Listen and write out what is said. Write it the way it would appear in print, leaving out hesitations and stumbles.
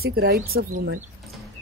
Rights of women.